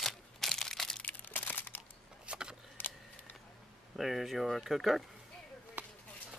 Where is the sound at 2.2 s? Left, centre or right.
Right.